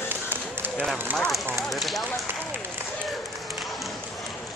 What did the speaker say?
Gotta have a microphone, baby. Yell like.